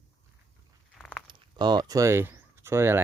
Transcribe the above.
ก็ช่วยอะไร